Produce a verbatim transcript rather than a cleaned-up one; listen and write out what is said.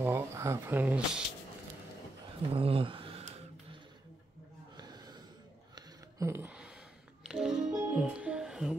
What happens? Uh,